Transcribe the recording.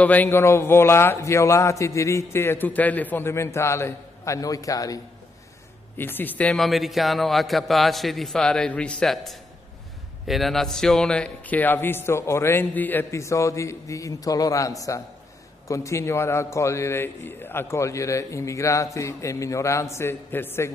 Vengono violati diritti e tutele fondamentali a noi cari. Il sistema americano è capace di fare il reset. È una nazione che ha visto orrendi episodi di intolleranza, continua ad accogliere immigrati e minoranze perseguitate.